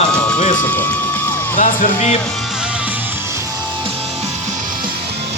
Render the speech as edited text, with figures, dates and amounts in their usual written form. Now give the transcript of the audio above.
Високо. Трансфер whip.